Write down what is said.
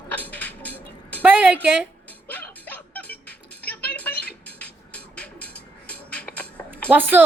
빨리 갈게. 야, 빨리 빨리. 왔어.